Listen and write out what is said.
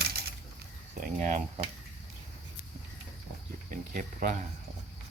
สวยงามครับ เป็น Kevlar ครับ